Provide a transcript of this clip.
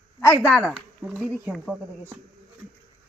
এই দাঁড়া, বিড়ি খেয়ে পকেটে গেছি।